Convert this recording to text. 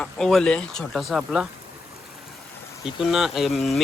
Oval आहे छोटासा आपला. इथून ना.